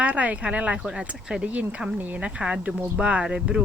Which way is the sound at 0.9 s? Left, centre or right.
Right.